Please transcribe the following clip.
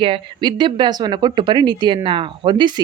ವಿದ್ಯಾಭ್ಯಾಸವನ್ನು ಕೊಟ್ಟು ಪರಿಣಿತಿಯನ್ನು ಹೊಂದಿಸಿ.